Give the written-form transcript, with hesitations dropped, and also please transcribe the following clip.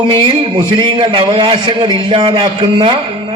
ഭൂമിയിൽ മുസ്ലിങ്ങളുടെ അവകാശങ്ങൾ ഇല്ലാതാക്കുന്ന.